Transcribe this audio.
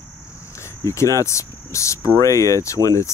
You cannot spray it when it's